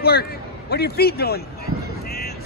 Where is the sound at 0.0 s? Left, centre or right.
Left.